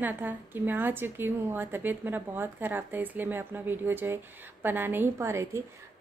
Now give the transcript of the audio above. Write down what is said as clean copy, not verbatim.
था कि मैं आ चुकी हूँ और तबीयत मेरा बहुत ख़राब था, इसलिए मैं अपना वीडियो जो है बना नहीं पा रही थी।